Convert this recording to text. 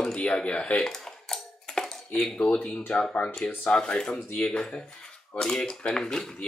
दिया गया है। 1 2 3 4 5 6 7 आइटम्स दिए गए हैं और ये एक पेन भी दिया।